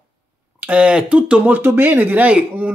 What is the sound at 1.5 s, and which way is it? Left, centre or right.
Speech, right.